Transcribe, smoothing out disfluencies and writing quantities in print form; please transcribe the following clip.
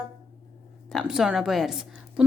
Tamam, sonra boyarız.